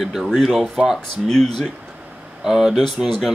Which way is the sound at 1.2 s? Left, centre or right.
Centre.